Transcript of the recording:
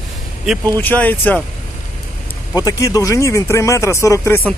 І виходить, по такій довжині він 3 метри 43 см.